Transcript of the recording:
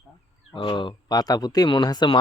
ও পাতা পুঁতি মনে হচ্ছে।